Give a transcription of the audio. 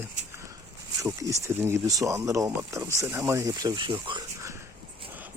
Çok istediğim gibi soğanlar olmadılar bu sene ama yapacak bir şey yok.